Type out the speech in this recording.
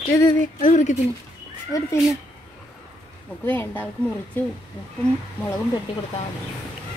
അത് പെറുക്കി തിന്നു, അതെടുത്ത് തിന്നു. നമുക്ക് വേണ്ട, അവർക്ക് മുറിച്ച് ഉപ്പും മുളകും പുരട്ടി കൊടുത്താൽ മതി.